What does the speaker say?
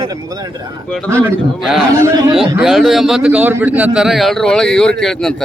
2.80ಕ್ಕೆ ಅವ್ರು ಬಿಡ್ತೀನಂತಾರ, ಎರಡರ ಒಳಗೆ ಇವ್ರು ಕೇಳ್ತೀನಂತಾರ.